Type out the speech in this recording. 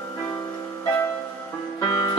(no speech)